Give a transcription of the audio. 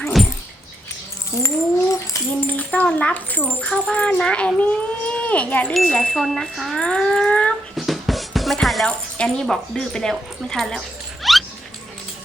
โอ้ยินดีต้อนรับสู่เข้าบ้านนะแอนนี่ อย่าดื้ออย่าชนนะครับ ไม่ทันแล้ว แอนนี่บอกดื้อไปแล้ว ไม่ทันแล้ว